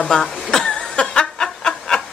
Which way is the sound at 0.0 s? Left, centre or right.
Centre.